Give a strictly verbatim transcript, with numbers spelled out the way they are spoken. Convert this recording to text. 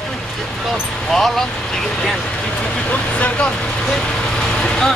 Bağır lan. Serkan.